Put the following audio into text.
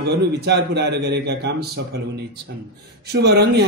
गर्नु, विचार पुर्याएर गरेका काम सफल हुनेछन्। शुभ रङ।